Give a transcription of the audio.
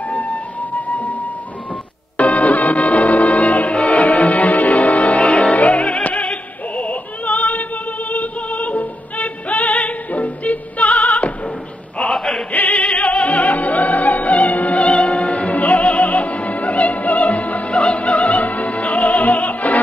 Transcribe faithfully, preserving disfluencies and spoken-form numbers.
L'hai voluto e ben ti sta. Ah, per Dio! No! No!